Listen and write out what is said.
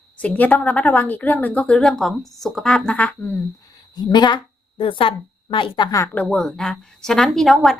สิ่งที่ต้องระมัดระวังอีกเรื่องหนึ่งก็คือเรื่องของสุขภาพนะคะ เห็นไหมคะ The Sun มาอีกต่างหาก The World นะ ฉะนั้นพี่น้องวัน